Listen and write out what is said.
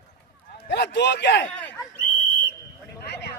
எல்லாம் தூக்கு.